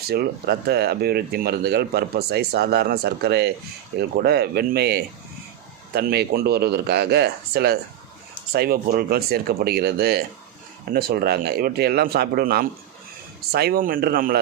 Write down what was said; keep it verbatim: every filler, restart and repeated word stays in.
இரத்த அபிவிருத்தி மருந்துகள், பற்பசை, சாதாரண சர்க்கரையில் கூட வெண்மை தன்மையை கொண்டு வருவதற்காக சில சைவ பொருட்கள் சேர்க்கப்படுகிறது என்று சொல்கிறாங்க. இவற்றையெல்லாம் சாப்பிடும் நாம் சைவம் என்று நம்மளை.